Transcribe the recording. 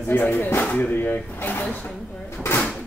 Z I A. Z I A. English name for it.